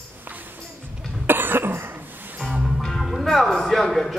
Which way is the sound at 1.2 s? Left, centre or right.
Right.